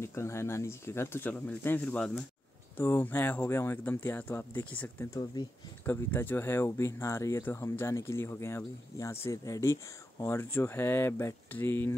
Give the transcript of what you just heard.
निकलना है नानी जी के घर। तो चलो मिलते हैं फिर बाद में। तो मैं हो गया हूँ एकदम तैयार, तो आप देख ही सकते हैं। तो अभी कविता जो है वो भी नहा रही है, तो हम जाने के लिए हो गए हैं अभी यहाँ से रेडी। और जो है बैटरी।